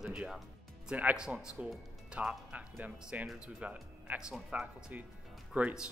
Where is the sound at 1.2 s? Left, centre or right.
Centre.